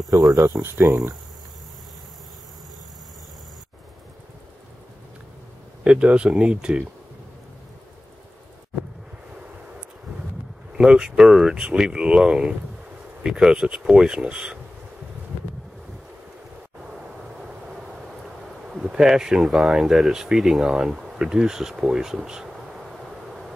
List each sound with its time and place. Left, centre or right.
0.3 s speech: right
5.9 s speech: centre
10.7 s speech: centre
17.4 s a sound: centre